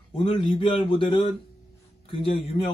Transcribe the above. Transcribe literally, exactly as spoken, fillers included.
오늘 리뷰할 모델은 굉장히 유명.